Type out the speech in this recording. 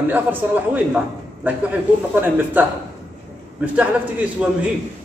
4 sano wax weyn maaha, laakiin waxay kuu noqonayaan miftaax. Miftaax laftigiisu waa muhiim.